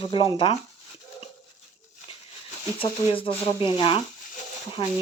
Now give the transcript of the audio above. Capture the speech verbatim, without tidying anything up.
Wygląda. I co tu jest do zrobienia, kochani?